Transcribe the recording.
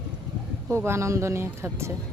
খুব আনন্দ নিয়ে খাচ্ছে।